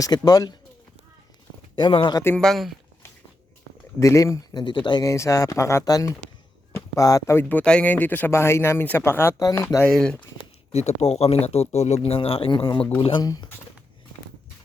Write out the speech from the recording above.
Basketball. Yan mga katimbang. Dilim. Nandito tayo ngayon sa Pakatan. Patawid po tayo ngayon dito sa bahay namin sa Pakatan dahil dito po kami natutulog ng aking mga magulang.